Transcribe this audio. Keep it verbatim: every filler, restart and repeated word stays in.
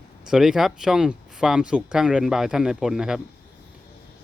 สวัสดีครับ ช่องฟาร์มสุขข้างเรือน by ท่านนายพลนะครับ